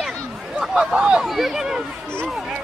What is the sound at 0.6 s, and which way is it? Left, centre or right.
Speech, centre.